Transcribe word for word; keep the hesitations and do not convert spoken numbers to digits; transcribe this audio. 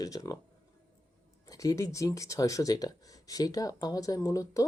জন্য। Ready zinc ছয়শো যেটা, সেইটা পাওয়া যায় মূলত।